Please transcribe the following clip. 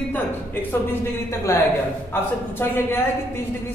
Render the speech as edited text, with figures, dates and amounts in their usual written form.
तक, 120 डिग्री तक लाया गया। आपसे पूछा यह गया है कि 30 डिग्री।